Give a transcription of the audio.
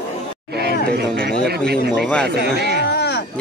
Ntes ntoo ntawm no yog phooj ywg Muas Vaj tus na.